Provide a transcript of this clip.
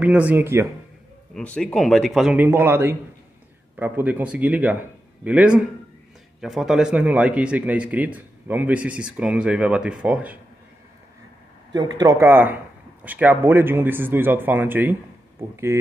Binazinha aqui, ó. Não sei como, vai ter que fazer um bem bolado aí pra poder conseguir ligar, beleza? Já fortalece nós no like aí, você que não é inscrito. Vamos ver se esses cromos aí vai bater forte. Tenho que trocar, acho que é a bolha de um desses dois alto-falantes aí, porque